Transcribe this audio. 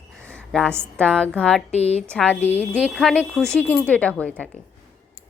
রাস্তাঘাটে, ছাদে, যেখানে খুশি কিন্তু এটা হয়ে থাকে।